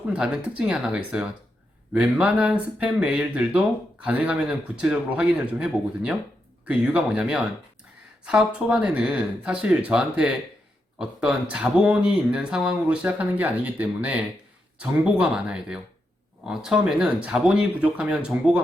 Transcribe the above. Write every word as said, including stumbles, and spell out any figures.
조금 다른 특징이 하나가 있어요. 웬만한 스팸 메일들도 가능하면 구체적으로 확인을 좀 해보거든요. 그 이유가 뭐냐면 사업 초반에는 사실 저한테 어떤 자본이 있는 상황으로 시작하는 게 아니기 때문에 정보가 많아야 돼요. 어, 처음에는 자본이 부족하면 정보가